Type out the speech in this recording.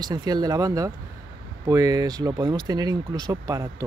Esencial de lavanda, pues lo podemos tener incluso para